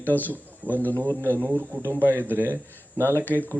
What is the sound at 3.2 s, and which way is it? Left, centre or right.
Speech, left.